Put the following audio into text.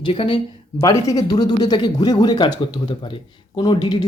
যেখানে বাড়ি থেকে দূরে দূরে তাকে ঘুরে ঘুরে কাজ করতে হতে পারে। কোনো ডিডি।